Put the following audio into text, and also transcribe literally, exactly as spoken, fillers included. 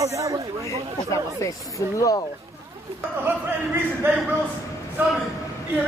That way. Because I was saying slow. For any reason, they will summon E M.